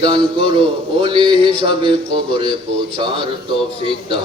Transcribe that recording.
দান করো, ওলি হিসাবে কবরে পৌঁছার তৌফিক দান।